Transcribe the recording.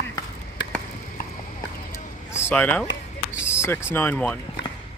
Side out, 6-9-1.